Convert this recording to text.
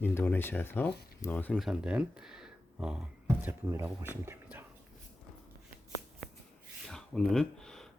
인도네시아에서 생산된 제품이라고 보시면 됩니다. 자, 오늘